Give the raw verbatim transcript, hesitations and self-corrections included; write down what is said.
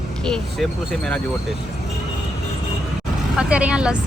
કે same to same એના જેવો ટેસ્ટ છે. અત્યારે અહીંયા લસ્સી.